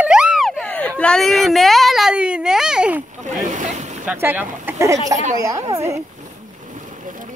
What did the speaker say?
La adiviné, la adiviné. Chacoyama. Chacoyama.